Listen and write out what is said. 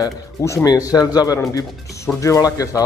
उसमें शैलजा व रणदीप सुरजेवाला के साथ।